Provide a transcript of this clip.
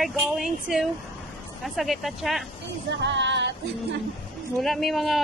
Going to asa kita cha? Pizza Hut. Wala may mga.